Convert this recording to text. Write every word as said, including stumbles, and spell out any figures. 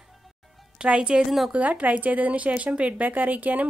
Try ചെയ്ത് നോക്കുക. Try ചെയ്തതിന് ശേഷം ഫീഡ്ബാക്ക് അറിയിക്കാനും.